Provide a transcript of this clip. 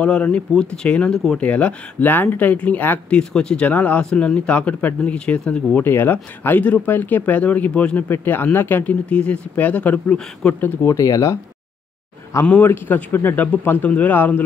పోలవరాన్ని పూర్తి చేయనందుకు ఓటేయాలా? Land titling act తీసుకొచ్చి జనాల ఆస్తులన్నీ తాకట్టు పెట్టడానికి చేసినందుకు ఓటేయాలా? 5 రూపాయలకే పేదవాడికి భోజనం పెట్టే అన్నా క్యాంటీన్ తీసేసి పేద కడుపులు కొట్టినందుకు ఓటేయాలా? అమ్మఒడికి ఖర్చు పెట్టిన డబ్బు 19,600.